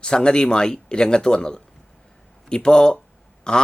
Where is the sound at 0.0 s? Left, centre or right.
Left.